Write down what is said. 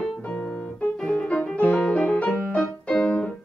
(no speech)